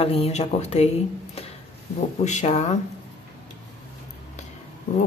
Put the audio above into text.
A linha, já cortei. Vou puxar. Vou